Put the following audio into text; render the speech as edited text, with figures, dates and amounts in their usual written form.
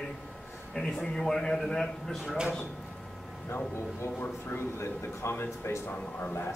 Anything you want to add to that, Mr. Ellis? No, we'll work through the comments based on our last.